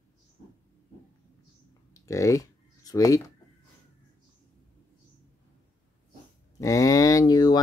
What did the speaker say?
Okay, let's wait. And you want